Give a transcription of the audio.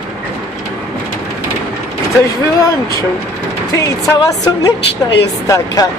Ktoś wyłączył. Ty, i cała słoneczna jest taka.